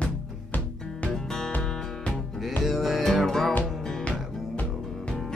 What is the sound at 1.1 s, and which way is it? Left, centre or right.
Music, centre.